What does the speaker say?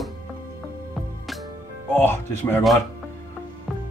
Åh, det smager godt.